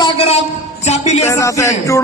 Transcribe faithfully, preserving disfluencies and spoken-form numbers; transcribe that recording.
आकर आप चाबी ले सकते हैं।